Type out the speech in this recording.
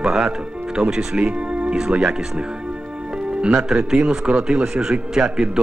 Багато, в тому числі і злоякісних. На третину скоротилося життя під.